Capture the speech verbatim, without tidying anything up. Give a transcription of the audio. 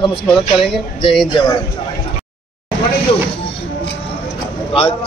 हम उसकी मदद करेंगे। जय हिंद, जय भारत। आज।